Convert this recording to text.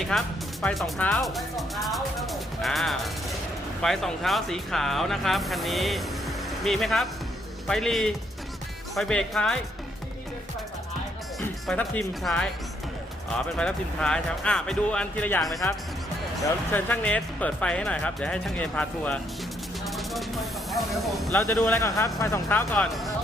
ครับ ไฟสองเท้า ไฟสองเท้าสีขาวนะครับคันนี้ มีไหมครับ ไฟหรี่ ไฟเบรกท้าย ไฟทับทิมท้าย อ๋อ เป็นไฟทับทิมท้ายครับ ไปดูอันทีละอย่างเลยครับ เดี๋ยวเชิญช่างเนสเปิดไฟให้หน่อยครับ เดี๋ยวให้ช่างเอมพาทัวร์ เราจะดูอะไรก่อนครับ ไฟสองเท้าก่อน